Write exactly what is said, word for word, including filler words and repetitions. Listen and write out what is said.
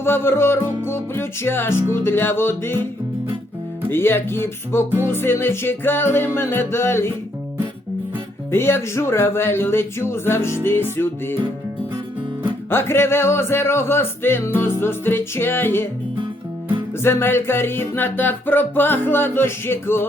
В Аврору куплю чашку для води, які б спокуси не чекали мене далі, як журавель лечу завжди сюди, а криве озеро гостинно зустрічає, земелька рідна так пропахла дощиком.